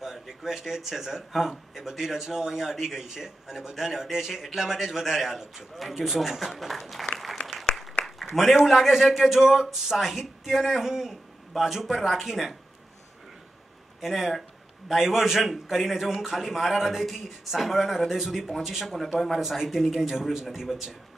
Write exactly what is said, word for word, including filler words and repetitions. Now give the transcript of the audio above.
Request એ જ છે sir. હા. એ બધી રચનાઓ અહીંયા અડી ગઈ છે અને બધાને અડે છે એટલા માટે જ વધારે આ લખજો. Thank you so much. મને એવું લાગે છે કે જો સાહિત્યને હું બાજુ પર રાખીને એને ડાયવર્ઝન કરીને જો હું ખાલી મારા હૃદયથી સામેવાળાના હૃદય સુધી પહોંચી શકું ને, તોય મારે સાહિત્યની ક્યાંય જરૂર જ નથી વચ્ચે.